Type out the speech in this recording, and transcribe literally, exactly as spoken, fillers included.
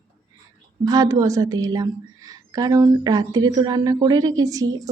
ভাত বসাতে এলাম, কারণ রাত্রিরে তো রান্না করে রেখেছি।